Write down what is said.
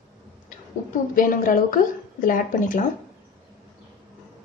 உப்பு வேணுங்கிற அளவுக்கு இதில் ஆட் பண்ணிக்கலாம்.